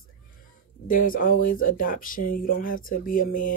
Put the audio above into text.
There's always adoption. You don't have to be a man.